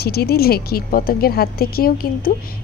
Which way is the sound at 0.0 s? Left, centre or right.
Left.